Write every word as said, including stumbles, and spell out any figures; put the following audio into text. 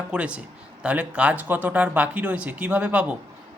করেছে, তাহলে কাজ কতটা আর বাকি রয়েছে কিভাবে পাবো?